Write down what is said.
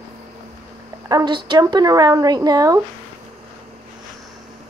I'm just jumping around right now.